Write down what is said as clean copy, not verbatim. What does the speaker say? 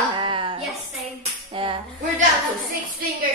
Yes, same. Yeah. We're down to six fingers.